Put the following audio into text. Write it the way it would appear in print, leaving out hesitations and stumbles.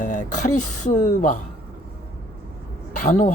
카리스마, 단호.